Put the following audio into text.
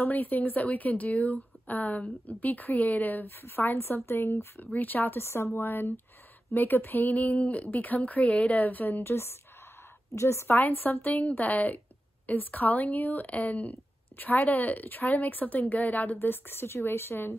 Many things that we can do. Be creative, find something, reach out to someone, make a painting, become creative, and just find something that is calling you and try to make something good out of this situation.